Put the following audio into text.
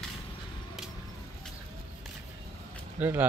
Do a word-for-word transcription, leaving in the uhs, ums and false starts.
Rất là.